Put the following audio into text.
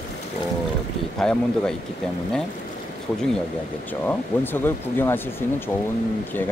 또 이 다이아몬드가 있기 때문에 소중히 여겨야겠죠. 원석을 구경하실 수 있는 좋은 기회가.